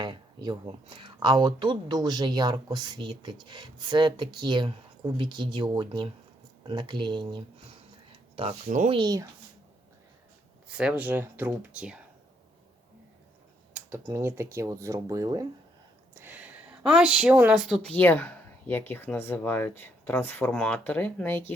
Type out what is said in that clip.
Його. А отут дуже ярко світить. Це такі кубики діодні наклеєні. Так, ну і це вже трубки. Тобто мені такі от зробили. А ще у нас тут є, як їх називають, трансформатори, на які